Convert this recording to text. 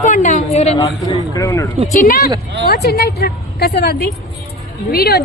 ఎవరైనా చిన్న, ఓ చిన్న, ఇట్రా కసవాది వీడియో.